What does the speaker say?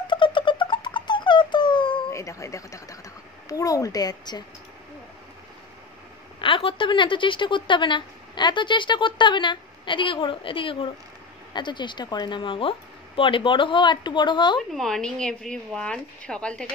এই দেখো, এই দেখো, দেখো, দেখো, দেখো, পুরো উল্টে যাচ্ছে। আর করতে হবে না, এত চেষ্টা করতে হবে না, এত চেষ্টা করতে হবে না। এদিকে ঘোরো, এদিকে ঘোরো, এত চেষ্টা করে না মা গো। পরে বড় হও, আর একটু বড় হও। Good morning everyone, সকাল থেকে।